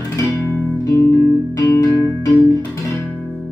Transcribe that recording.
(no speech)